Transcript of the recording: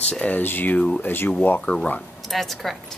As you walk or run. That's correct.